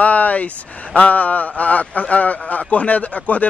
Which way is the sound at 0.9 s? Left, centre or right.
Left.